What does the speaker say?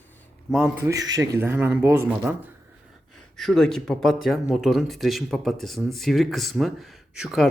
Mantığı şu şekilde, hemen bozmadan. Şuradaki papatya, motorun titreşim papatyasının sivri kısmı şu.